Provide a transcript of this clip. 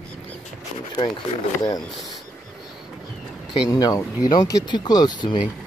Let me try and clean the lens. Okay, no, you don't get too close to me.